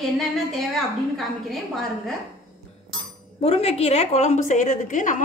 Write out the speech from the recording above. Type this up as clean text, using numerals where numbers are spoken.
என்னென்ன தேவை அப்படின்னு காமிக்கிறேன் பாருங்கள். முருங்கைக்கீரை குழம்பு செய்கிறதுக்கு நம்ம